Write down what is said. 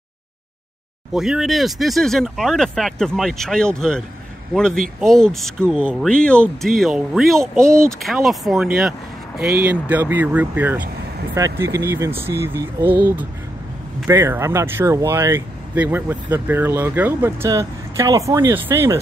Well, here it is. This is an artifact of my childhood. One of the old school, real deal, real old California A&W root beers. In fact, you can even see the old bear. I'm not sure why they went with the bear logo, but California is famous.